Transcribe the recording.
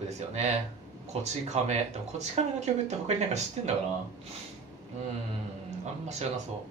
ですよね。こち亀。でもこち亀の曲って他になんか知ってんだかな。あんま知らなそう。